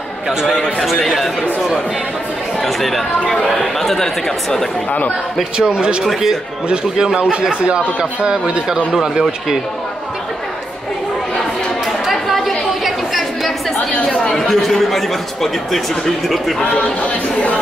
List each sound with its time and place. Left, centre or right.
0.5 s speech: centre
1.0 s speech: centre
2.6 s speech: centre
5.6 s a man's voice: right
8.9 s speech: centre
12.1 s chatter: centre
14.4 s speech: centre
16.6 s speech: left